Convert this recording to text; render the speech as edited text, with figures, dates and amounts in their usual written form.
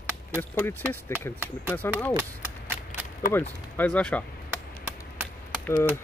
Der ist Polizist, der kennt sich mit Messern aus. Übrigens, hi Sascha.